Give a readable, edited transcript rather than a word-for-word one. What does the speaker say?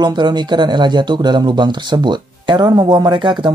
Veronica dan Ella jatuh ke dalam lubang tersebut. Aaron membawa mereka ke tempat.